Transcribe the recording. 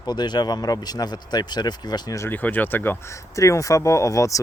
Podejrzewam robić nawet tutaj przerywki właśnie jeżeli chodzi o tego Triumpha, bo owocu.